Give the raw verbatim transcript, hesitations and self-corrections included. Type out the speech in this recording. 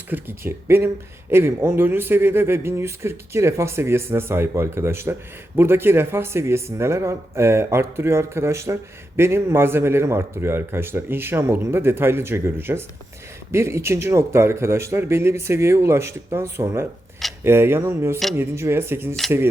kırk iki. Benim evim on dördüncü seviyede ve bin yüz kırk iki refah seviyesine sahip arkadaşlar. Buradaki refah seviyesi neler ar-, e, arttırıyor arkadaşlar? Benim malzemelerim arttırıyor arkadaşlar. İnşa modunda detaylıca göreceğiz. Bir ikinci nokta arkadaşlar, belli bir seviyeye ulaştıktan sonra, e, yanılmıyorsam yedinci veya sekizinci seviye.